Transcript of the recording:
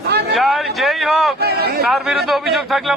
যার যেই হোক তার বিরুদ্ধে অভিযোগ থাকলে।